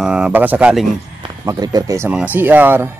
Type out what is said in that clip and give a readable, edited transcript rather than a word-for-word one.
Baka sakaling mag-repair kayo sa mga CR.